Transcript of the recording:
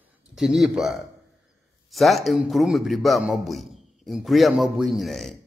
Tie nie paa. Saa nkuro bebrebe a mabɔ yi, nkuro yi a mabɔ yi nyinaa.